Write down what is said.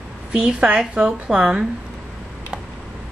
Fee Fi Fo Plum.